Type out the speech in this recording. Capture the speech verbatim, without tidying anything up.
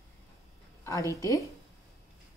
આ રીતે.